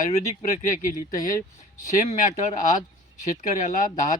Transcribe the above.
आयुर्वेदिक प्रक्रिया केली तर हे सेम मॅटर आज शेतकऱ्याला 10.